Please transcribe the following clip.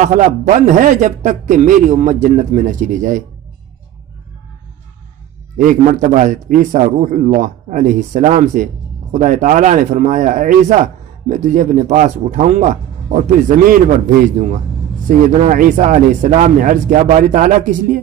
दाखिला बंद है जब तक कि मेरी उम्मत जन्नत में न चली जाए। एक मर्तबा हज़रत ईसा रूहुल्लाह अलैहिस्सलाम से खुदा ताला ने फरमाया, ऐ ईसा, मैं तुझे अपने पास उठाऊंगा और फिर ज़मीन पर भेज दूंगा। सैयदना ईसा अलैहिस्सलाम ने अर्ज़ किया, बारी ताला किस लिए?